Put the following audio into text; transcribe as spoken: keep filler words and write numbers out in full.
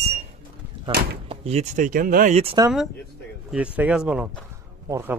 Ha, yettita ekanda, yettitami? Yettita gaz balon. Orqa.